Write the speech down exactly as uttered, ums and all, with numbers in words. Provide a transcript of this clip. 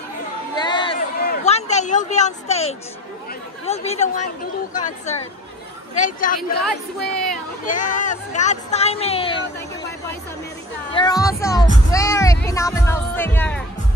Yes. One day you'll be on stage. You'll be the one to do concert. Great job. In God's will. Yes, God's timing. Thank you. Bye-bye sa America. You're also very phenomenal singer.